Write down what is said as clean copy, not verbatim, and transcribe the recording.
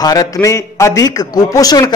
भारत में अधिक कुपोषण का।